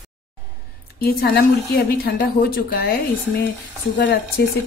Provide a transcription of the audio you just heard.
ये छाना मुर्की अभी ठंडा हो चुका है, इसमें शुगर अच्छे से।